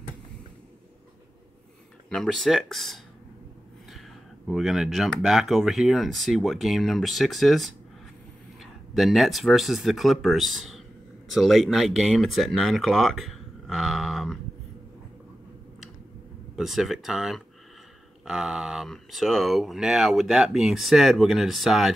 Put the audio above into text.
Number 6. We're going to jump back over here and see what game number 6 is. The Nets versus the Clippers. It's a late night game. It's at 9 o'clock Pacific time. So now, with that being said, we're going to decide